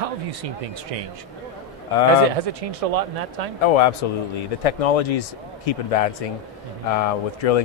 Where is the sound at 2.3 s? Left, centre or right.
Right.